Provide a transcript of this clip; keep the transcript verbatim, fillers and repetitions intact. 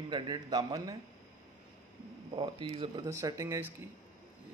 Embroidered दामन है, बहुत ही ज़बरदस्त सेटिंग है इसकी।